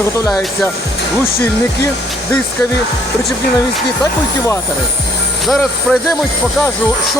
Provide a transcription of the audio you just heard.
Виготовляються лущильники дискові, причіпні навісні та культиватори. Зараз пройдемось, покажу, що.